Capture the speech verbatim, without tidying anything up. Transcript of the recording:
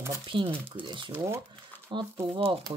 まあ、ピンクでしょ。あとは、こ